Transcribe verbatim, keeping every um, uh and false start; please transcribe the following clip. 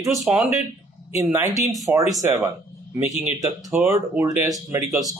It was founded in nineteen forty-seven, making it the third oldest medical school.